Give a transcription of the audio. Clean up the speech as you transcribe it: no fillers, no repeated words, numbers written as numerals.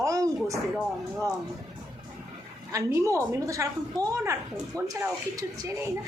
রং ঘষতে, রং রং। আর মিমো তো সারাক্ষণ ফোন আর ফোন, ফোন ছাড়া ও কিচ্ছু চেনেই না।